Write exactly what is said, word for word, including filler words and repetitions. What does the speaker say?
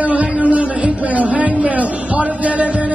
Hang around the ink well, hang well, all the.